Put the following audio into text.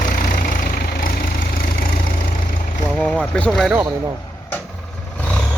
ว้าย ไปส่งไหนเนาะบัดนี้เนาะ